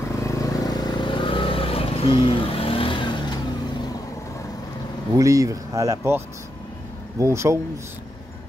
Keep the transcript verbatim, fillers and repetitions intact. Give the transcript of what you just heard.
Qui vous livre à la porte vos choses.